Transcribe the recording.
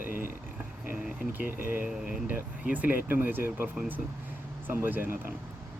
എനിക്ക് എന്റെ ISL ഏറ്റവും മികച്ച ഒരു പെർഫോമൻസ് സംഭവിച്ചത് അതിനകത്താണ്.